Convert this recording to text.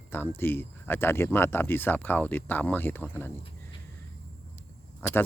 ตามที่อาจารย์เฮ็ดมา ตามที่ทราบข่าวติดตามมาเฮ็ดฮอดขนาดนี้ อาจารย์